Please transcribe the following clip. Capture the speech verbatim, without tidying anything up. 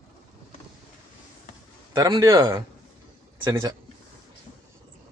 தர முடியா? சரி சார்.